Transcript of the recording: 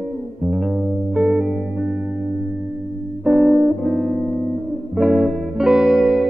(no speech)